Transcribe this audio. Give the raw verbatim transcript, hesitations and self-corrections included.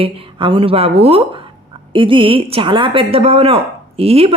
అవును బాబు, ఇది చాలా పెద్ద భవనం. ఈ.